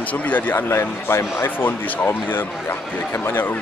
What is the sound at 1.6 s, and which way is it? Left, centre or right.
Speech, left.